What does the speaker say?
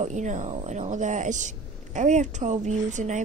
You know, and all that. I already have 12 views and I